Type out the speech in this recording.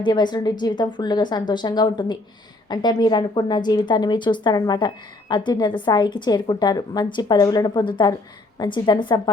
మధ్య వయసు నుండి జీవితం ఫుల్గా సంతోషంగా ఉంటుంది. అంటే మీరు అనుకున్న జీవితాన్ని మీరు చూస్తారనమాట. అత్యున్నత స్థాయికి చేరుకుంటారు. మంచి పదవులను పొందుతారు. మంచి ధన.